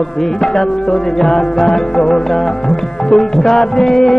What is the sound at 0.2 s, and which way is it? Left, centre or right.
Music, centre.